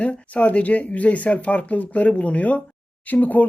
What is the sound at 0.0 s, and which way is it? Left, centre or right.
Speech, left.